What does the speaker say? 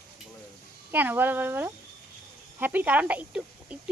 কেন বলো বলো বলো, হ্যাপির কারণটা একটু একটু।